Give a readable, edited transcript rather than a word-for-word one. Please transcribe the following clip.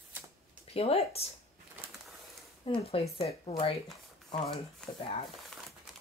Peel it and then place it right on the bag.